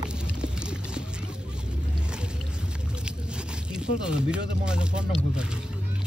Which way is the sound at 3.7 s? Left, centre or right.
Centre.